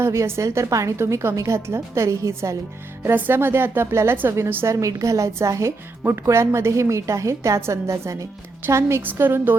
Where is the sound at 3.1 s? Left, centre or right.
Right.